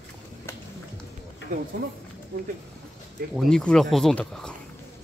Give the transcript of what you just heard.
でもその運転。鬼倉保存卓か。